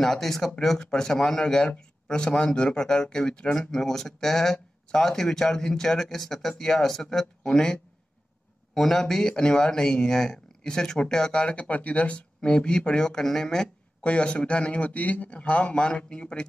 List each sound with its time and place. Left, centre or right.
0.0 s speech: centre
7.4 s speech: centre
8.7 s speech: centre
11.4 s speech: left; by 13.7 s centre
14.0 s a man's voice: left